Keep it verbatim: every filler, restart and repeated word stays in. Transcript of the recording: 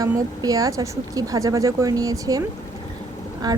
আম্মু পেঁয়াজ আর শুটকি ভাজা ভাজা করে নিয়েছে। আর।